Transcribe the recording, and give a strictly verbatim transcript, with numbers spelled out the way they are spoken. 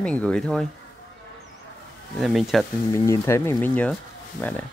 Mình gửi thôi. Bây giờ mình chợt mình nhìn thấy mình mới nhớ bạn ạ.